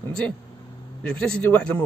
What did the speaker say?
فهمتي؟ جبتي سيدي واحد.